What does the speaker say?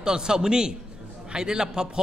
ຕອນເຊົ້າມື້ນີ້ ໃຫ້ໄດ້ຮັບພະພ